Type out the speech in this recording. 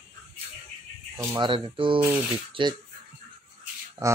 Kemarin itu dicek.